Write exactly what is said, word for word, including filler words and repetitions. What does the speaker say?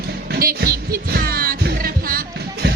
เด็กหญิงทิชาธุรพะ